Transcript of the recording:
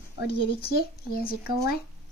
और ये देखिए ये ऐसे कौवा है।